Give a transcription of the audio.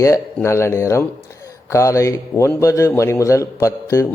நல்ல நேரம் காலை 9 மணி முதல் 10.